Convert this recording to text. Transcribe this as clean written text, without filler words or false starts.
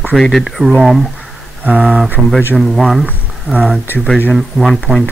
Upgraded ROM from version 1 to version 1.1.